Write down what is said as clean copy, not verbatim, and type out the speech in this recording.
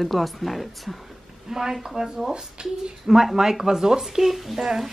Глаз нравится. Майк Вазовский. Майк Вазовский? Да.